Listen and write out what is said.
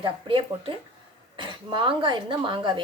இதை அப்படியே போட்டு மாங்காய் இருந்தால் மாங்காய்.